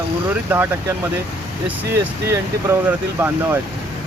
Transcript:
उर्वरित 10 टक्क्यांमध्ये SC, ST, NT प्रवर्गातील बांधव आहेत.